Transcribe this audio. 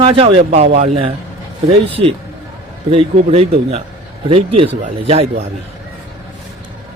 56ရဲ့ပါဝါလန်ဘရိတ်8ဘရိတ်9ဘရိတ်3ညဘရိတ်1ဆိုတာလည်းရိုက်သွားပြီ။